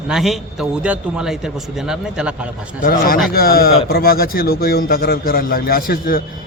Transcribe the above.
नाही तर उद्या तुम्हाला इथे बसू देणार नाही, त्याला काळं फासणार. कारण अनेक प्रभागाचे लोक येऊन तक्रार करायला लागले असेच.